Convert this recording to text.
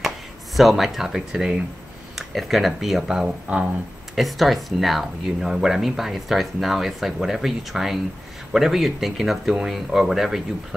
So my topic today is gonna be about it starts now, you know. And what I mean by it starts now, it's like whatever you're trying, whatever you're thinking of doing, or whatever you